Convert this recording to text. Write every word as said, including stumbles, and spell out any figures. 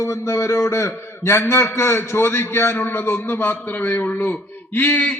പോകുന്നവരോട് ഞങ്ങൾക്ക് ചോദിക്കാനുള്ളത് ഒന്ന് മാത്രമേ ഉള്ളൂ. ഈ.